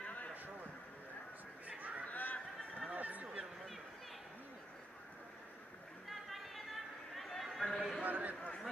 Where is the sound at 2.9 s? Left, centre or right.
Right.